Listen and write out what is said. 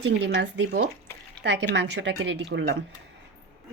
চিংড়ি মাছ দিব, তাকে মাংসটাকে রেডি করলাম।